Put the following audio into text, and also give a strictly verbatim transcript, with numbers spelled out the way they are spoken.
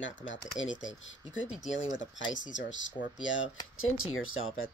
Not come out to anything. You could be dealing with a Pisces or a Scorpio. Tend to yourself at